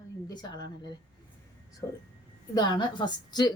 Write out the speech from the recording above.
എന്റെ ഷാളാണല്ലേ, സോറി. ഇതാണ് ഫസ്റ്റ്.